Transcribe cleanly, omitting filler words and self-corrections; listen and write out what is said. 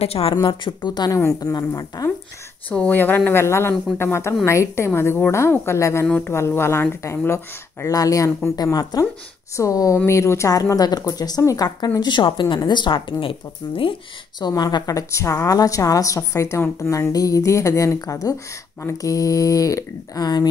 చార్మినార్ చుట్టూతానే ఉంటుందన్నమాట. సో ఎవరైనా వెళ్ళాలనుకుంటే మాత్రం నైట్ టైం, అది కూడా ఒక 11, 12 అలాంటి టైంలో వెళ్ళాలి అనుకుంటే మాత్రం సో మీరు చార్మినార్ దగ్గరకు వచ్చేస్తే మీకు అక్కడి నుంచి షాపింగ్ అనేది స్టార్టింగ్ అయిపోతుంది. సో మనకు అక్కడ చాలా చాలా స్టఫ్ అయితే ఉంటుందండి. ఇది అది అని కాదు, మనకి.